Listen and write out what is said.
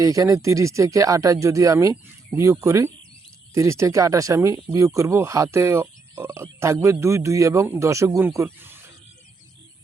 এখানে 30 থেকে 28 যদি আমি বিয়োগ করি, 30 থেকে 28 আমি বিয়োগ করব, হাতে থাকবে 2, 2 এবং 10 গুণ।